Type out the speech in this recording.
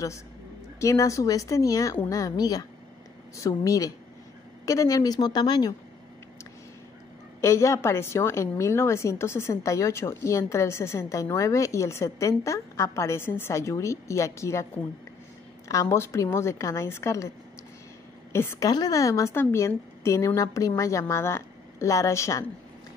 Quien a su vez tenía una amiga, Sumire, que tenía el mismo tamaño. Ella apareció en 1968 y entre el 69 y el 70 aparecen Sayuri y Akira-kun, ambos primos de Kana y Scarlett. Scarlett además también tiene una prima llamada Lara Shan.